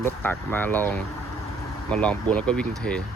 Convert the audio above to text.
รถตักมาลองปูนแล้วก็วิ่งเท